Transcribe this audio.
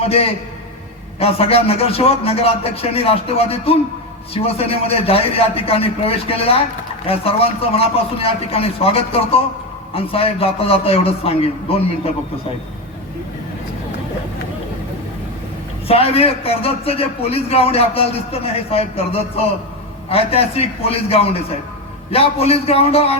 मध्ये या सगळ्या नगरसेवक, नगराध्यक्षांनी राष्ट्रवादीतून शिवसेनेमध्ये जाहीर या ठिकाणी प्रवेश केलेला आहे. या सर्वांचं मनापासून या ठिकाणी स्वागत करतो. आणि साहेब, जाता जाता एवढंच सांगेन, 2 मिनिटं फक्त साहेब. साहेब, हे कर्जतचं जे पोलीस ग्राउंड आहे आपल्याला दिसतं ना, हे साहेब कर्जतचं ऐतिहासिक पोलीस ग्राउंड आहे साहेब. या पोलीस ग्राउंडवर.